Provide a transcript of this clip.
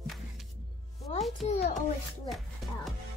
Why does it always slip out?